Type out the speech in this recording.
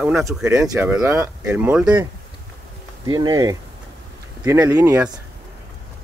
Una sugerencia, ¿verdad? El molde tiene líneas.